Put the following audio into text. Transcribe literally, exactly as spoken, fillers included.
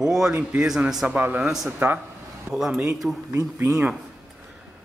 Boa limpeza nessa balança, tá? Rolamento limpinho, ó.